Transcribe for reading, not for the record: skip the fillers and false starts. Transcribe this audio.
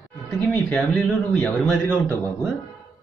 ఇంతకీ మీ ఫ్యామిలీలో నువ్వు ఎవరి మాదిరిగా ఉంటావు బాబు?